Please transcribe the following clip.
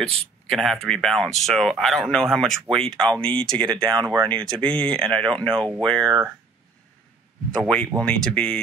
It's going to have to be balanced. So I don't know how much weight I'll need to get it down to where I need it to be, and I don't know where the weight will need to be.